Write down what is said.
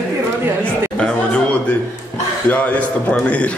Evo ljudi, ja isto planiram.